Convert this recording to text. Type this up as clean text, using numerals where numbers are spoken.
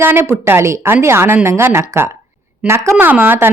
పుట్టాలి అంది ఆనందంగా నక్క. నక్కమామ తన